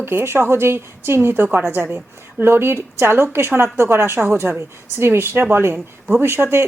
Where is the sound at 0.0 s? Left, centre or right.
Right.